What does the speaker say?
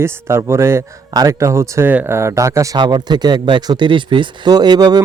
তারপরে আরেকটা হচ্ছে ঢাকা সাভার থেকে এক বা 130 পিস। তো এইভাবে।